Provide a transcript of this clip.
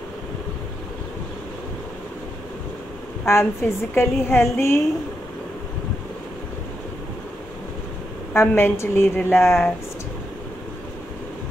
I am physically healthy. I am mentally relaxed.